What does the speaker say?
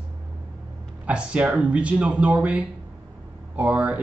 a certain region of Norway, or